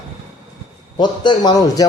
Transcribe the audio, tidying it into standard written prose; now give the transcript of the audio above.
প্রত্যেক মানুষ।